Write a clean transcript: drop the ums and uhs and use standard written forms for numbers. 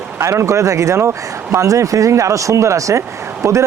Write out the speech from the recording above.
Iron করে থাকি, যেন পাঞ্জাবি ফিনিশিংটা আরও সুন্দর আসে। প্রতিটা।